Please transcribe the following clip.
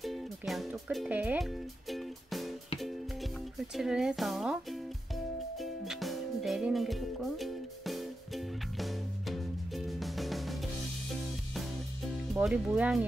여기 양쪽 끝에 풀칠을 해서 좀 내리는 게 조금 머리 모양이.